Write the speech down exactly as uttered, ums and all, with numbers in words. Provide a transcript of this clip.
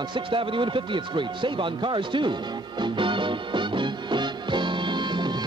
On sixth Avenue and fiftieth Street. Save on cars, too.